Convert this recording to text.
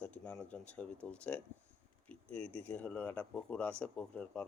মানুষজন ছবি তুলছে। এইদিকে হলো একটা পুকুর আছে, পুকুরের পার।